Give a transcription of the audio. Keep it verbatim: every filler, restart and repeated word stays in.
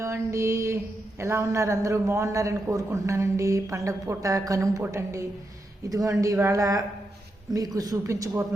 Hello అండి, ఎలా ఉన్నారు అందరూ? బాగున్నారని కోరుకుంటున్నానండి. పండగ పూట, కనుమ పూట అండి. ఇదిగోండి, ఇవాళ మీకు చూపించబోతున్నాను.